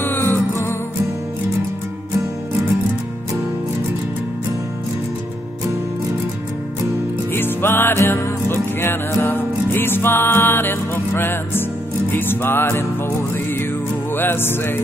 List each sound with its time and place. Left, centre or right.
0.0 s music: left
7.3 s music: left
14.1 s music: left